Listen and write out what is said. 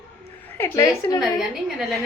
ఎట్లా చేస్తున్నది కానీ ఇంకా.